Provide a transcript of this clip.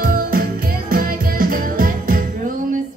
Kiss by candlelight. Room is.